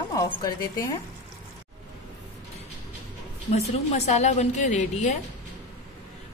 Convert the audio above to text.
हम ऑफ कर देते हैं। मशरूम मसाला बनके रेडी है।